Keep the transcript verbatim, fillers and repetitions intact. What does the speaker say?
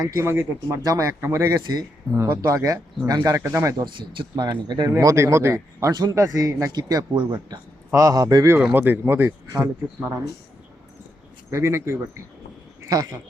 Monkey monkey তো তোমার জামাই একটা মরে গেছে কত আগে, এখনকার একটা জামাই ধরছে চুত মারানি। এটা মোদি, মোদি। আমি শুনতাছি নাকি পেপু ওই একটা। হ্যাঁ হ্যাঁ, বেবি হবে মোদির, মোদির। তাহলে চুত মারানি বেবি নাকি ওই একটা।